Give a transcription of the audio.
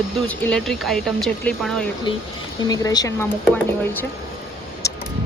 બધું જ electric item જેટલી પણ હોય એટલી ઇમિગ્રેશનમાં મૂકવાની હોય છે.